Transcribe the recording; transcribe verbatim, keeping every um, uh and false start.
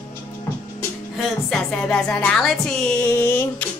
Obsessive personality.